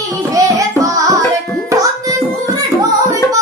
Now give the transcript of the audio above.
ہے پار۔ ستگر۔